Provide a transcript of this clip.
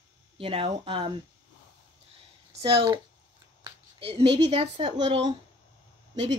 You know, so maybe that's that little, maybe